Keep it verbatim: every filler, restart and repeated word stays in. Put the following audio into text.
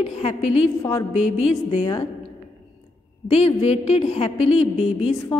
Happily for babies there. They waited happily babies for.